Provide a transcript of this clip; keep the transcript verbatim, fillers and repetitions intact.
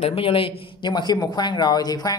Định bao nhiêu ly. Nhưng mà khi mà khoan rồi thì khoan.